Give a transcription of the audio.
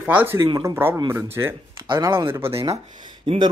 Fall ceiling மட்டும் problem இருந்துச்சு. அதனால் வந்துட்டு பார்த்தீங்கன்னா இந்த